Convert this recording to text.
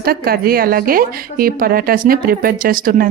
Curry అలాగే ఈ పరాటాస్ని prepare చేస్తున్నాను.